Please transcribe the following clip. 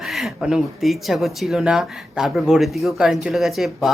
মানে উঠতে ইচ্ছা করছিল না। তারপর ভোরের দিকেও কারেন্ট চলে গেছে।